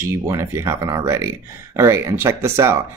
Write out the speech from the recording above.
G1 if you haven't already. All right, and check this out.